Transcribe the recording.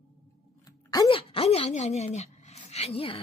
아니야, 아니야, 아니야, 아니야, 아니야. 아니야.